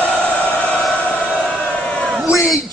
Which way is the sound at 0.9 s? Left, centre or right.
Left.